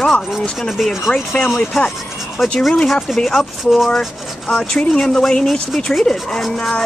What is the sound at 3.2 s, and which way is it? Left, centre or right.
Rub, centre.